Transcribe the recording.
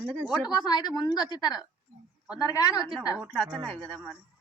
Vote కోసం అయితే ముందు వచ్చిస్తారు, తొందరగానే వచ్చిస్తారు. ఓట్లు వస్తున్నాయి కదా మరి.